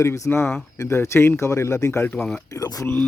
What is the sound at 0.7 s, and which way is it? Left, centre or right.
Speech, left.